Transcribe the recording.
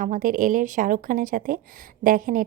আমাদের এলের শাহরুখ খানের সাথে। দেখেন।